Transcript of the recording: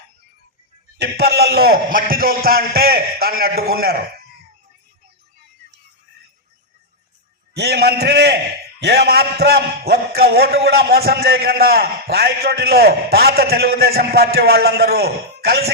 టిప్పర్లలో మట్టి తోలుతా అంటే దాన్ని అడ్డుకున్నారు. ఈ మంత్రిని ఏమాత్రం ఒక్క ఓటు కూడా మోసం చేయకుండా రాయచోటిలో పాత తెలుగుదేశం పార్టీ వాళ్ళందరూ కలిసి.